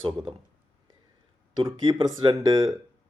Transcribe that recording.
സ്വാഗതം. തുർക്കി പ്രസിഡന്റ്.